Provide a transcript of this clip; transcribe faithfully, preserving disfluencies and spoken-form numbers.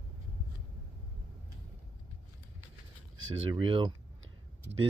This is a real busy.